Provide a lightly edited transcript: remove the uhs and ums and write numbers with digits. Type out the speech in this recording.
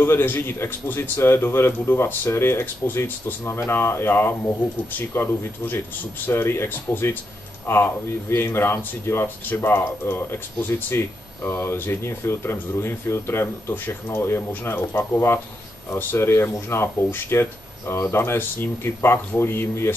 Dovede řídit expozice, dovede budovat série expozic, to znamená, já mohu ku příkladu vytvořit subsérii expozic a v jejím rámci dělat třeba expozici s jedním filtrem, s druhým filtrem, to všechno je možné opakovat, série je možná pouštět. Dané snímky pak volím,